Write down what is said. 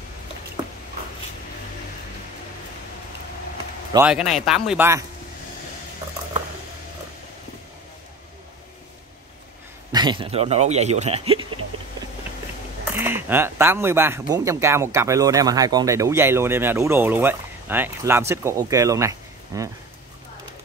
Rồi cái này 83. Đây nó đấu dây vô nè. Đó, 83, 400k một cặp này luôn em, mà hai con đầy đủ dây luôn em nha, đủ đồ luôn ấy. Đấy, làm xích cột ok luôn này. Đó.